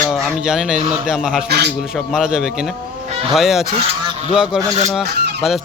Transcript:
আমি জানি না এর মধ্যে আমার হাঁস মুরগিগুলো সব মারা যাবে কিনা, ভয়ে আছি। দোয়া করবেন যেন ভাইরাস।